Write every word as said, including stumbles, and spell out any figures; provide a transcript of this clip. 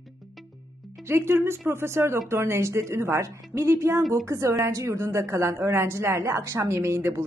Rektörümüz Profesör Doktor Necdet Ünüvar, Milli Piyango Kız Öğrenci Yurdu'nda kalan öğrencilerle akşam yemeğinde buluştu.